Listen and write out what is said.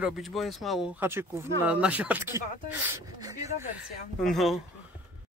Robić, bo jest mało haczyków na siatki. Dwa to jest bieda wersja. No.